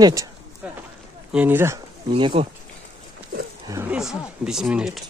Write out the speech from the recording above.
Minute यहाँनिर हिँडेको 20 minute.